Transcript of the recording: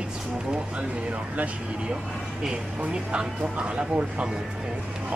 Il sugo almeno la cirio e ogni tanto ha la polpa mutte.